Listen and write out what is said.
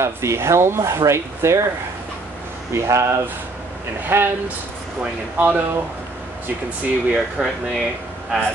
Have the helm right there. We have in hand, going in auto. As you can see, we are currently at